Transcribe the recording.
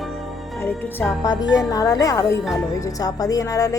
আর একটু চাপা দিয়ে নাড়ালে আরোই ভালো। এই যে চাপা দিয়ে নাড়ালে।